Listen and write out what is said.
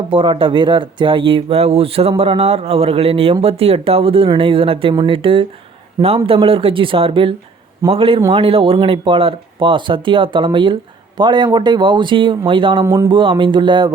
போராட்ட வீரர் தியாகி வ.உ. சிதம்பரனார் அவர்களின் 88வது நினைவு தினத்தை முன்னிட்டு நாம் தமிழர் கட்சி சார்பில் மகளிர் மாநில ஒருங்கிணைப்பாளர் ப. சத்யா தலைமையில் பாளையங்கோட்டை வஉசி மைதானம் முன்பு அமைந்துள்ள.